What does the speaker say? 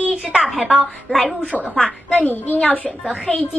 一支大牌包来入手的话，那你一定要选择黑金。